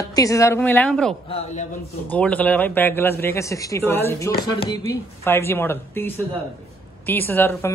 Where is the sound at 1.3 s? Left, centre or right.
Left.